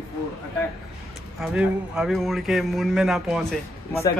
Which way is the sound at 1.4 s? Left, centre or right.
Centre.